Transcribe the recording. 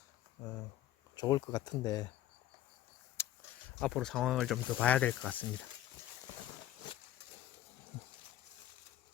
좋을 것 같은데 앞으로 상황을 좀 더 봐야 될 것 같습니다.